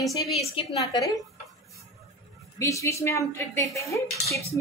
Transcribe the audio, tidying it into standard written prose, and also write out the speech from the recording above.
इसे भी स्किप ना करें, बीच बीच में हम ट्रिक देते हैं, टिप्स।